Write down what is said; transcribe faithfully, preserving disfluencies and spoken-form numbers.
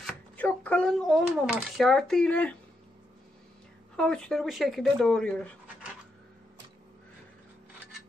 Çok kalın olmaması şartı ile havuçları bu şekilde doğruyoruz.